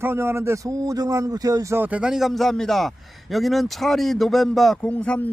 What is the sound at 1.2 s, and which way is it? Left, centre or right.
Speech, right.